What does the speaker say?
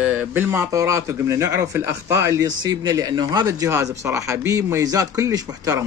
بالماطورات وقمنا نعرف الأخطاء اللي تصيبنا، لأنه هذا الجهاز بصراحة به مميزات كلش محترمه.